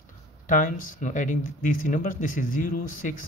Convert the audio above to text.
Times, now adding these three numbers, this is 0, 6.